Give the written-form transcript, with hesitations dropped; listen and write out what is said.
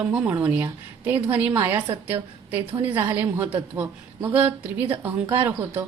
म्हणून या. ते ध्वनी माया सत्य, तेथोनी झाले महतत्व. मग त्रिविध अहंकार होत.